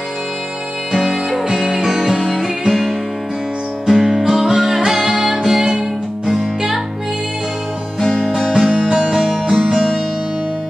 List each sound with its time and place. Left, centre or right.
0.9 s music: centre
3.9 s music: centre
8.4 s music: centre
8.6 s music: right
9.1 s music: centre